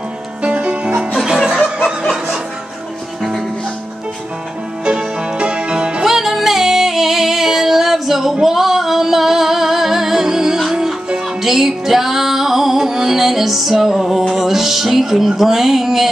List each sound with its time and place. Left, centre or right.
0.4 s music: right
1.2 s music: centre
3.2 s music: centre
4.8 s music: right
6.0 s female singing: centre
11.4 s music: centre